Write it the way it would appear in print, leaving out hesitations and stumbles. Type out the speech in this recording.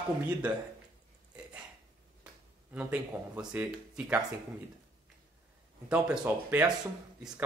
Comida, não tem como você ficar sem comida. Então, pessoal, peço